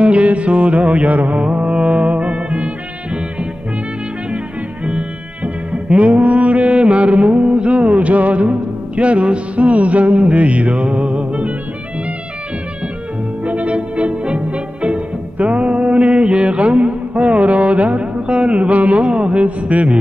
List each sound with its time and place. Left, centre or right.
0.0 s music: right
4.8 s music: right
13.4 s music: right